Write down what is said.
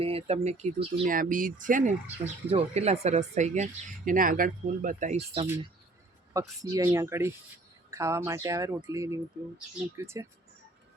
મેં તમને કીધું તું, મેં આ બીજ છે ને, જો કેટલા સરસ થઈ ગયા. એને આગળ ફૂલ બતાવીશ તમને. પક્ષી અહીંયા આગળ ખાવા માટે આવે, રોટલી ને એવું મૂક્યું છે.